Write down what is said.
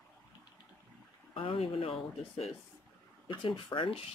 I don't even know what this is. It's in French.